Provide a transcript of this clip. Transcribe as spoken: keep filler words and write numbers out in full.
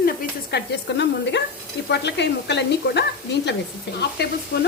చిన్న pieces cut చేసుకున్నాం. ముందుగా ఈ పొట్లకాయ ముక్కలన్నీ కూడా దీంట్లో వేసేసాయి. Half table spoon.